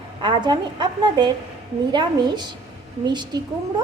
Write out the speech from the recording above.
আজ আমি আপনাদের নিরামিষ মিষ্টি কুমড়ো।